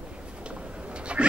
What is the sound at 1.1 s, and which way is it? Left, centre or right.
Pig, right.